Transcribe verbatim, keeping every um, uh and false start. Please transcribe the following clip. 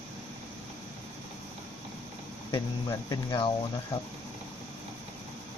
เป็นเหมือนเป็นเงานะครับ